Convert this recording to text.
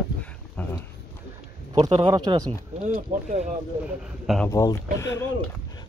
Портер карап жүрөсүңбү? Портер карап. Болду. Портер барбы?